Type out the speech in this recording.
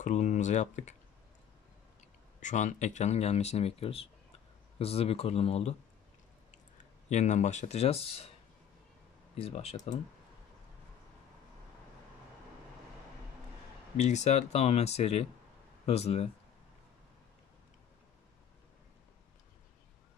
Kurulumumuzu yaptık. Şu an ekranın gelmesini bekliyoruz. Hızlı bir kurulum oldu. Yeniden başlatacağız. Biz başlatalım. Bilgisayar tamamen seri, hızlı.